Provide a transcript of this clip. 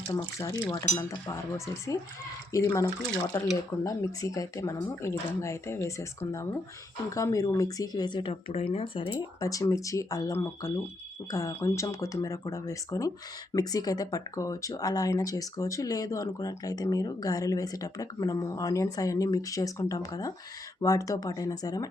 మొత్తం ఒకసారి వాటర్ని అంతా పారబోసేసి ఇది మనకు వాటర్ లేకుండా మిక్సీకి అయితే మనము ఈ విధంగా అయితే వేసేసుకుందాము. ఇంకా మీరు మిక్సీకి వేసేటప్పుడైనా సరే పచ్చిమిర్చి, అల్లం ముక్కలు, ఇంకా కొంచెం కొత్తిమీర కూడా వేసుకొని మిక్సీకి అయితే పట్టుకోవచ్చు. అలా అయినా చేసుకోవచ్చు. లేదు అనుకున్నట్లయితే మీరు గారెలు వేసేటప్పుడు మనము ఆనియన్స్ అవన్నీ మిక్స్ చేసుకుంటాం కదా, వాటితో పాటైనా సరే.